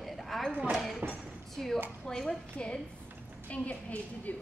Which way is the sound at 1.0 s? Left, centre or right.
Right.